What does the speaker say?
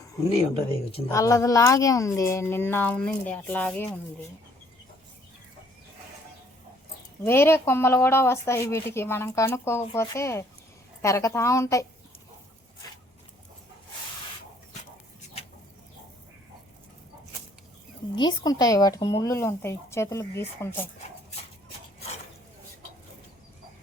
ఉంది, ఉంటుంది వచ్చింది. అల్లదిలాగే ఉంది, నిన్న ఉన్నింది అట్లాగే ఉంది. వేరే కొమ్మలు కూడా వస్తాయి వీటికి, మనం కనుక్కోకపోతే పెరుగుతూ ఉంటాయి. గీసుకుంటాయి, వాటికి ముళ్ళులు ఉంటాయి, చేతులకు గీసుకుంటాయి.